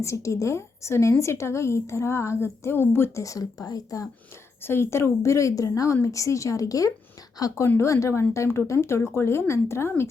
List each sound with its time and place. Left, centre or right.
0.0 s a woman's voice: left
3.2 s speech: left
4.6 s a woman's voice: left